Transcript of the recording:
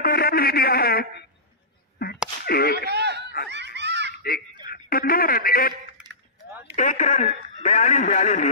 कोई रन भी दिया है। एक तो 2 रन, एक रन 42 42।